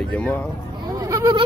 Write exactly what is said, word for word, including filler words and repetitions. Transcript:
يا جماعة.